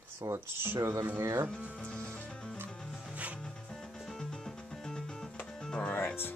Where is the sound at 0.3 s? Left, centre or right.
Right.